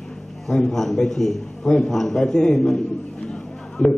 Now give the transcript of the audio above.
ค่อยผ่านไปทีค่อยผ่านไปที่มัน ลึก